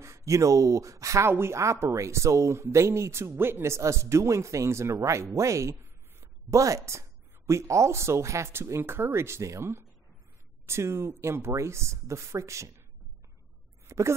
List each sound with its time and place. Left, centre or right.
0.0 s speech: right
10.7 s speech: right
13.8 s a sound: right